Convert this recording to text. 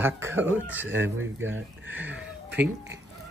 Coats, and we've got pink.